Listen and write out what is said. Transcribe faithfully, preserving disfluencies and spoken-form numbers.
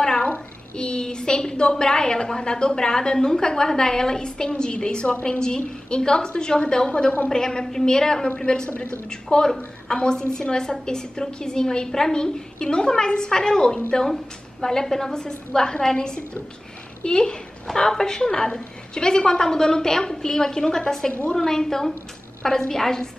E sempre dobrar ela, guardar dobrada, nunca guardar ela estendida. Isso eu aprendi em Campos do Jordão, quando eu comprei a minha primeira, meu primeiro sobretudo de couro. A moça ensinou essa, esse truquezinho aí pra mim e nunca mais esfarelou. Então, vale a pena vocês guardarem esse truque. E tá apaixonada. De vez em quando tá mudando o tempo, o clima aqui nunca tá seguro, né? Então, para as viagens.